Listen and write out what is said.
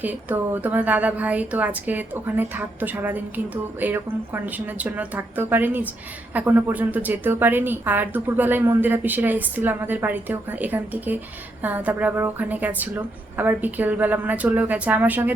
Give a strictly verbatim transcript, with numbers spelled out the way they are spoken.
তো তোমার দাদা ভাই তো আজকে ওখানে থাকতো সারাদিন, কিন্তু এরকম কন্ডিশনের জন্য থাকতেও পারেনি, এখনো পর্যন্ত যেতেও পারেনি। আর দুপুরবেলায় মন্দিরা পিসিরা এসেছিলো আমাদের বাড়িতে, এখান থেকে, তারপরে আবার ওখানে গেছিলো, আবার বিকেলবেলা মনে হয় চলেও গেছে। আমার সঙ্গে।